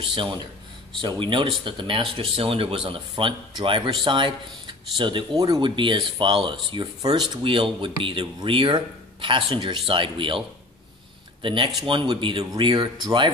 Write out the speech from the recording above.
Cylinder. So we noticed that the master cylinder was on the front driver's side. So the order would be as follows. Your first wheel would be the rear passenger side wheel. The next one would be the rear driver's